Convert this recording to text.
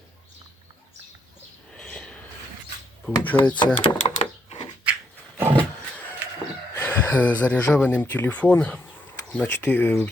Получается, заряджав ним телефон на 4,